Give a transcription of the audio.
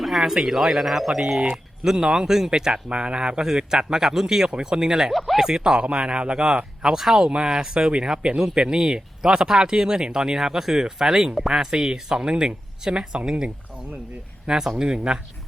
R 400แล้วนะครับ พอดีรุ่นน้องเพิ่งไปจัดมานะครับ ก็คือจัดมากับรุ่นพี่กับผมอีกคนนึงนั่นแหละ ไปซื้อต่อเข้ามานะครับ แล้วก็เอาเข้ามา service นะครับ เปลี่ยนนู่นเปลี่ยนนี่ ก็สภาพที่เมื่อเห็นตอนนี้นะครับ ก็คือ Fairing RC 211 ใช่ไหม211 21พี่ หน้า211นะ